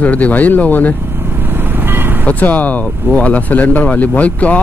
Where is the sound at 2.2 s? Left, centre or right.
Left.